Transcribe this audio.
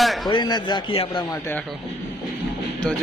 ખોલીને જ રાખી આપણા માટે આખો. તો.